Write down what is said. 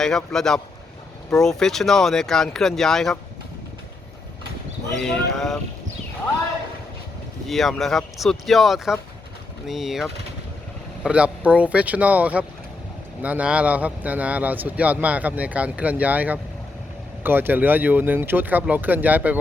ครับระดับ professional ในการเคลื่อนย้ายครับ นี่ครับ เยี่ยมนะครับ สุดยอดครับ นี่ครับ ระดับ professional ครับ นานาเราครับนานาเราสุดยอดมากครับในการเคลื่อนย้ายครับ ก็จะเหลืออยู่หนึ่งชุดครับ เราเคลื่อนย้ายไป